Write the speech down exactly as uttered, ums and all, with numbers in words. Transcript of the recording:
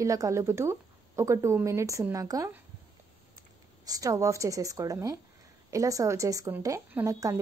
ఇలా కలుపుతూ ఒక టూ మినిట్స్ ఉన్నాక స్టవ్ ఆఫ్ చేసేసుకోవడమే. ఇలా సర్వ్ చేసుకుంటే మనకు కంది.